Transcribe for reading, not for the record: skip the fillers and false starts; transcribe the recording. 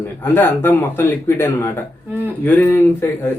అంటే అంతా మొత్తం లిక్విడ్ అనమాట. యూరిన్.